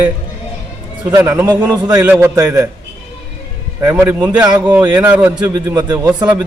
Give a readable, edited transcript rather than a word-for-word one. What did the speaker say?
ಸುಧಾ ನನ್ನ ಮಗುನೂ ಸುಧಾ ಇಲ್ಲೇ ಓದ್ತಾ ಇದೆ. ದಯಮಾಡಿ ಮುಂದೆ ಆಗೋ ಏನಾದ್ರು ಹಂಚು ಬಿದ್ದು ಮತ್ತೆ ಹೋದ್ಸಲ ಬಿದ್ದು.